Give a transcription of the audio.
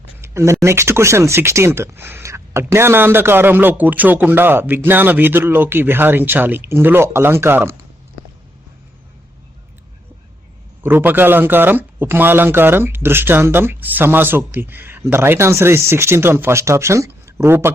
And the next question 16th, అజ్ఞానాంధకారంలో కూర్చోకుండా విజ్ఞాన వీధుల్లోకి విహారించాలి. ఇందులో అలంకారం రూపకాలంకారం, ఉపమాలంకారం, దృష్టాంతం, సమాసోక్తి. The right answer is 16th one first option, రూపక.